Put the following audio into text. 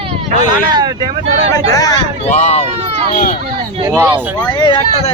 Wow wow.